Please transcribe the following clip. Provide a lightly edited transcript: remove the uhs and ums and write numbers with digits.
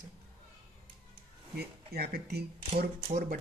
ये यहाँ पे 3 4 4।